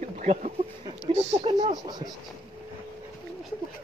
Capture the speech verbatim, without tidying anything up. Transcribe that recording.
Pinutukan na ako.